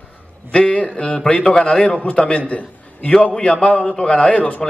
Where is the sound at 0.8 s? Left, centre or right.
Left.